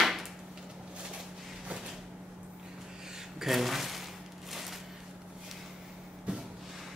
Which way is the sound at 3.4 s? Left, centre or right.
Centre.